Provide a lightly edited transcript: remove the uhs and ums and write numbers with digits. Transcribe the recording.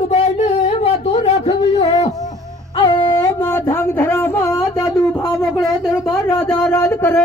બાઈને વાતો રાખવ્યો. આ માં ધાંગધરામાં દાદુ ભાવકડો દરબાર રાજા રાજ કરે.